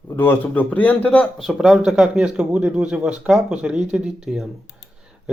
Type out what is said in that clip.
Доступ до принтера. Щоправда, така книжка буде дуже важка, пожалійте дитину.